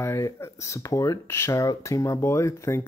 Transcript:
I support. Shout out to my boy. Thank